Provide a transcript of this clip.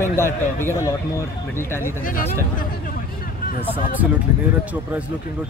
That we get a lot more medal tally than the last time. Yes, absolutely. Neeraj Chopra is looking good.